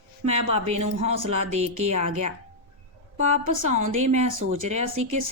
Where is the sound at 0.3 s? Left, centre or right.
Centre.